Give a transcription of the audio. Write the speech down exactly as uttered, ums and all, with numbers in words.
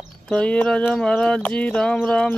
कहिए राजा महाराज जी राम राम।